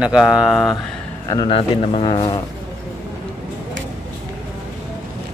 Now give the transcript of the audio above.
Naka ano natin na mga.